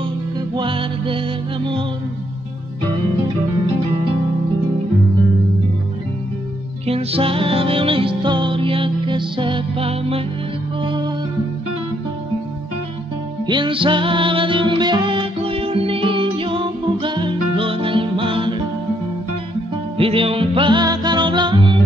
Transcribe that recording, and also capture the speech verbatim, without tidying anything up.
Que guarde el amor. Quién sabe una historia que sepa mejor. Quién sabe de un viejo y un niño jugando en el mar, y de un pájaro blanco.